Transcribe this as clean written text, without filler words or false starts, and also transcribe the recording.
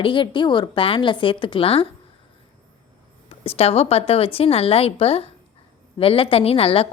வடிகட்டி ஒரு பேனில் சேர்த்துக்கலாம். ஸ்டவ்வை பற்ற வச்சு நல்லா இப்போ வெள்ளை தண்ணி நல்லா.